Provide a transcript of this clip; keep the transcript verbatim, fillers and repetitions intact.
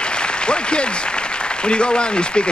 What do kids, when you go around and you speak